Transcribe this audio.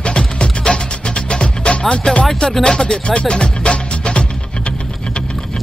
Ant, tev aizsargu nepadirs, aizsargu nepadirs.